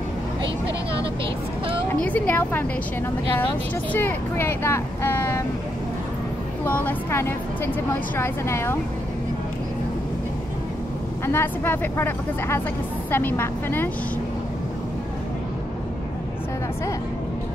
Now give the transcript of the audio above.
Are you putting on a base coat? I'm using nail foundation on the girls just to create that flawless kind of tinted moisturizer nail. And that's a perfect product because it has like a semi-matte finish. So that's it.